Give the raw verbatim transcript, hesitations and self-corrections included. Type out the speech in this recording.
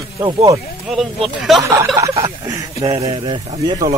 তই ওপৰত। দে দে দে, আমিয়ে তলত।